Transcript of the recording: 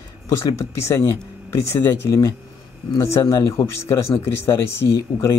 После подписания председателями национальных обществ Красного Креста России, Украины.